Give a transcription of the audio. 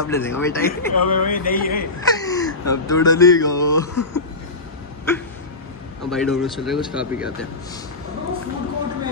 अब डलेगा बेटा, अब तो डलेगा। अब भाई डोमिनोज चल रहे हैं, कुछ खा पी के आते हैं।